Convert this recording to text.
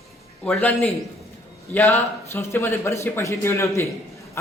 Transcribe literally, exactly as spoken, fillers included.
वडिलांनी या संस्थेमध्ये बरेचसे पैसे ठेवले होते.